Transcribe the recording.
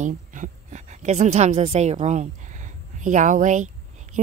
Because sometimes I say it wrong. Yahweh.